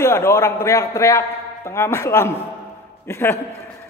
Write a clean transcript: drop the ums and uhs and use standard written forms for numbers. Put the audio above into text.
Ada orang teriak-teriak tengah malam. Ya.